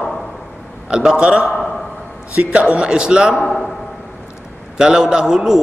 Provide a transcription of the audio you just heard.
Al-Baqarah, sikap umat Islam kalau dahulu.